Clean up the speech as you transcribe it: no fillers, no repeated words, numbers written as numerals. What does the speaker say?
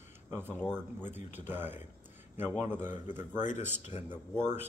Of the Lord with you today. You know, one of the greatest and the worst